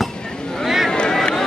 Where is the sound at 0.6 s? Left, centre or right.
Centre.